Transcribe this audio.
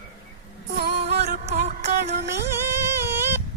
ஒவ்வொரு பூக்களுமே.